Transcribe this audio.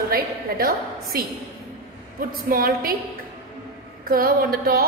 Write letter C. Put small tick, curve on the top.